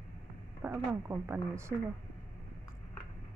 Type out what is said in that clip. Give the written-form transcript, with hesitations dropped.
Pa brang company se bo.